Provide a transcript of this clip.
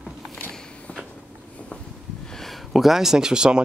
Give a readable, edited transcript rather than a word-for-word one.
Well guys, thanks for so much.